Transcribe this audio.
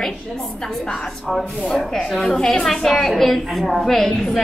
That's bad. Okay. So my hair is gray.